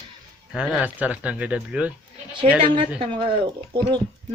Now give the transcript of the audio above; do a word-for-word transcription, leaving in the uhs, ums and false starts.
Ha, hastalıktan gidebiliyoruz. Elimizi- Şeyden kattım kuru.